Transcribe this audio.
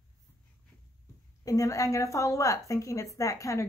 And then I'm going to follow up thinking it's that kind of